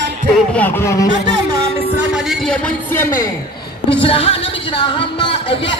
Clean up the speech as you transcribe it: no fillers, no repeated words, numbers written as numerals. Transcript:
Ɔredi agorɔ no. Madam a mesrɛ mo ne deɛ montie me. Megyina ha na megyina ha ma ɛyɛ.